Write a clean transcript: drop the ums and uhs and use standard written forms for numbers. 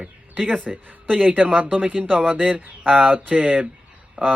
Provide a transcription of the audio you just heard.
ঠিক আছে? তো এইটার মাধ্যমে কিন্তু আমাদের হচ্ছে।